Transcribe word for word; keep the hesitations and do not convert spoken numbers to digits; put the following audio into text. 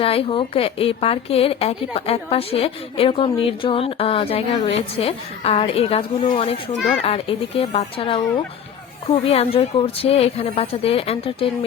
যাই হোক, এই পার্কের একই এক পাশে এরকম নির্জন জায়গা রয়েছে, আর এই গাছগুলো অনেক সুন্দর। আর এদিকে বাচ্চারাও খুবই এনজয় করছে। এখানে বাচ্চাদের এন্টারটেইনমেন্ট।